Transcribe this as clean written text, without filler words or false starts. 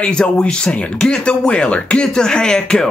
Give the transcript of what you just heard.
He's always saying, get the Weller, get the Hakko.